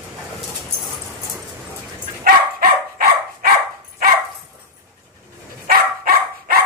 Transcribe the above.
(no speech)